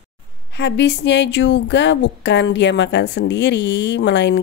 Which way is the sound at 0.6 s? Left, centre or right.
Left.